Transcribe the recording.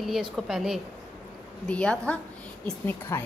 लिए इसको पहले दिया था, इसने खाया।